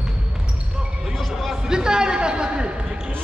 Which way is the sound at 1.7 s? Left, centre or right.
Centre.